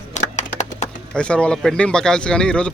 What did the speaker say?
అది సార్ వాళ్ళ పెండింగ్ బకాయిల్స్ కానీ ఈరోజు.